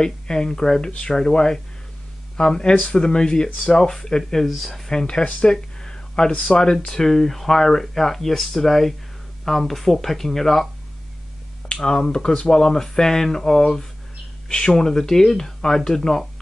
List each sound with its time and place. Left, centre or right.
0.0 s speech: centre
4.9 s speech: centre
5.8 s a sound: centre
6.5 s speech: centre
11.7 s speech: centre